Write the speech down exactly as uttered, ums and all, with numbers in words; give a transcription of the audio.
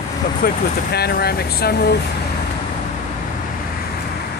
Equipped with the panoramic sunroof.